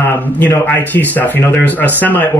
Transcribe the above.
IT stuff. You know, there's a semi